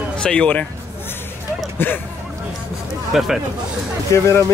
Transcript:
6 ore. Perfetto. Che veramente.